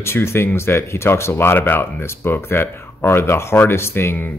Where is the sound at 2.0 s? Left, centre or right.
Left.